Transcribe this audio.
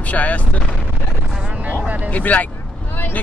Shasta. I don't know who that is. He'd be like,